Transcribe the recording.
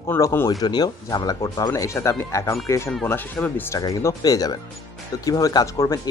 কোনো রকম উইথড্র নিয়েও ঝামেলা করতে হবে না। এর সাথে আপনি account creation bonus হিসেবে 20 টাকা কিন্তু পেয়ে যাবেন। তো কীভাবে কাজ করবেন?